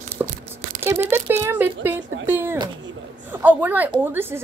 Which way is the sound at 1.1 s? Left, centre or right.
Centre.